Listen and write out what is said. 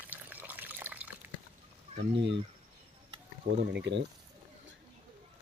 தண்ணி போதும்னு நினைக்கிறேன்.